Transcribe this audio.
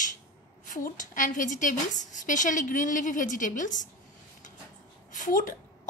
Food and vegetables, specially green leafy vegetables. Food.